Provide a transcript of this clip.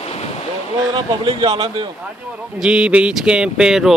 रोक लो जरा, पब्लिक जा लेंदे हो। जी। बीच कैंप पे।